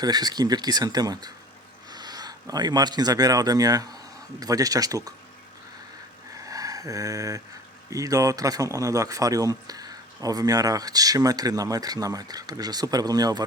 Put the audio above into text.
Przede wszystkim wielki sentyment. No i Marcin zabiera ode mnie 20 sztuk. I trafią one do akwarium o wymiarach 3 metry na metr na metr. Także super będą miały.